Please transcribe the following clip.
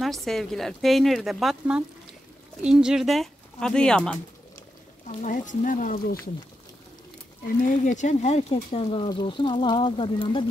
Sevgiler. Peynir de Batman, incir de Adıyaman. Allah hepsinden razı olsun. Emeği geçen herkesten razı olsun. Allah ağız tadıyla da.